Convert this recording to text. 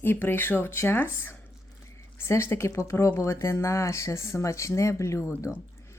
І прийшов час все ж таки попробувати наше смачне блюдо.